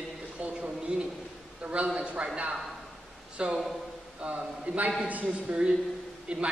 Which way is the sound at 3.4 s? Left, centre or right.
Centre.